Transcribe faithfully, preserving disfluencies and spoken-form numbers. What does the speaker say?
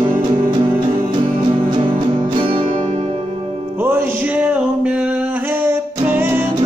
Hoje eu me arrependo.